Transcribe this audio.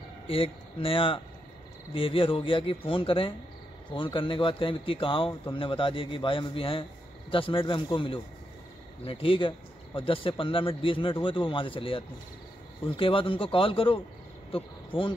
एक नया बिहेवियर हो गया कि फ़ोन करें, फ़ोन करने के बाद कहें विक्की कहाँ हो, तो हमने बता दिया कि भाई हम अभी हैं, 10 मिनट में हमको मिलो। हमने ठीक है, और 10 से 15 मिनट 20 मिनट हुए तो वो वहाँ से चले जाते हैं। उनके बाद उनको कॉल करो तो फ़ोन।